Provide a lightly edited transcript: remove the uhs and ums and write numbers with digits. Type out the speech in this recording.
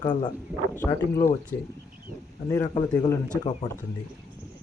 స్టార్టింగ్లో వచ్చే అన్ని రకాల తెగుళ్ళ నుంచి కాపాడుతుంది.